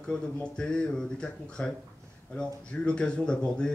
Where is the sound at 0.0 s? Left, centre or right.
Centre.